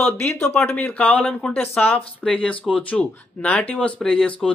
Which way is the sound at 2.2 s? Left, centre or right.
Left.